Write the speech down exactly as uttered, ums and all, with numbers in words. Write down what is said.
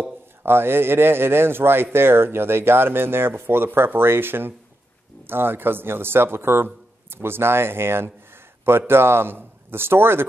uh, it, it, it ends right there. You know, they got him in there before the preparation, uh, because, you know, the sepulchre was nigh at hand. But um, the story of the